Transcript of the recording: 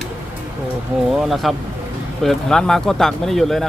โอ้โหนะครับ เปิดร้านมาก็ตักไม่ได้หยุดเลยนะ